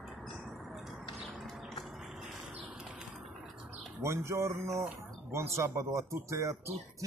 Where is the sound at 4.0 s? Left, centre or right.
Right.